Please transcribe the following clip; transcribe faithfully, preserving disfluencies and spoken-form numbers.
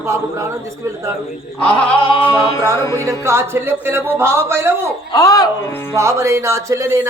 బాబు ప్రాణం తీసుకువెళ్తాడు. మా ప్రాణం పోయినాక ఆ చెల్లె పైలము, బావ పైలము, బావనైనా చెల్లెనైనా.